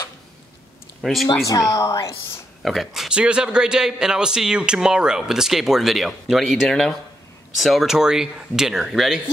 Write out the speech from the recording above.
Why are you squeezing me? Muscles. Okay. So you guys have a great day, and I will see you tomorrow with the skateboard video. You want to eat dinner now? Celebratory dinner. You ready?